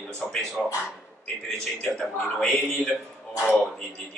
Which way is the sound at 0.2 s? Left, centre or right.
Centre.